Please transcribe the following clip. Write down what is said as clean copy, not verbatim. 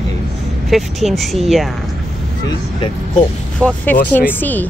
15C, yeah. See? The Coke. 415C.